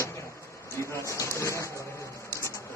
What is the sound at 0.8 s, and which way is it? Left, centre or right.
Speech, left.